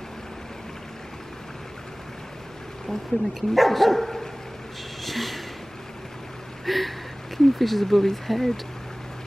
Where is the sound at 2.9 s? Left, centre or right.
Centre.